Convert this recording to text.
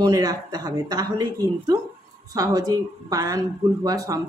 মনে রাখতে হবে, তাহলেই কিন্তু সহজেই বানান ভুল হওয়া সম্ভব।